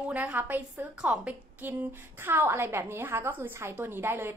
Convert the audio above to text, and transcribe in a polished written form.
นะคะ ไปซื้อของไปกินข้าวอะไรแบบนี้นะคะ ก็คือใช้ตัวนี้ได้เลย